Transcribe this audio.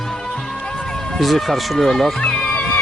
Bizi karşılıyorlar.